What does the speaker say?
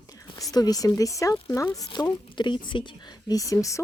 180 на 130, 800.